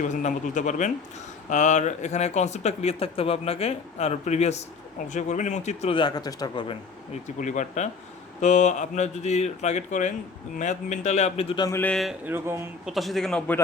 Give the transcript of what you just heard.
Number তুলতে পারবেন। আর এখানে কনসেপ্টটা ক্লিয়ার থাকতে হবে আপনাকে, আর প্রিভিয়াস অবশ্যই করবেন এবং চিত্র দিয়ে আঁকার চেষ্টা করবেন এই ট্রিপল পার্টটা। তো আপনার যদি টার্গেট করেন ম্যাথ মেন্টালে আপনি দুটা মিলে এরকম 85 থেকে 90।